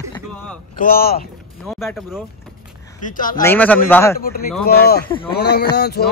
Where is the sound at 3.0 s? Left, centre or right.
Left.